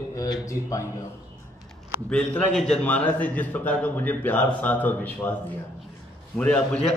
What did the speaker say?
जीत पाएंगे आप? बेलतरा के जनमानस ने जिस प्रकार का मुझे प्यार, साथ और विश्वास दिया, मुझे